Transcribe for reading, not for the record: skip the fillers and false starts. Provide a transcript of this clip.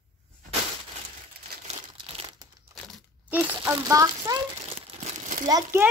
This unboxing. Let's get